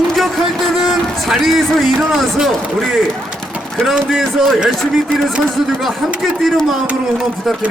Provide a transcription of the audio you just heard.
공격할 때는 자리에서 일어나서 우리 그라운드에서 열심히 뛰는 선수들과 함께 뛰는 마음으로 응원 부탁드립니다.